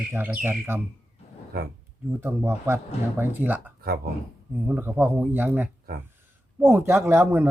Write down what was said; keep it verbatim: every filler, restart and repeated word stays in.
จากอาจารย์กรรม ครับ อยู่ต้องบอกวัดอหย่างไปจังซี่ล่ะ ครับผม อืมมันก็พ่อฮู้อีหยังแหน่ ครับ บ่ฮู้จักแล้วมื้อนั้น